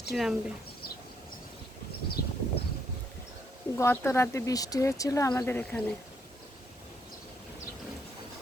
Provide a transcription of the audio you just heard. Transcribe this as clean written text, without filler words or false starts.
নামবে। গত রাতে বৃষ্টি হয়েছিল আমাদের এখানে।